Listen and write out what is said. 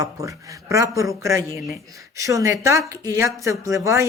Прапор України. Що не так і як це впливає?